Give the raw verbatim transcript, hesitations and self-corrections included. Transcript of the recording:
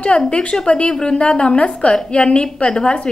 अध्यक्षपदी वृंदा धामणसकर यांनी पदभार.